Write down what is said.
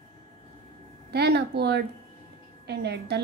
Then upward and at the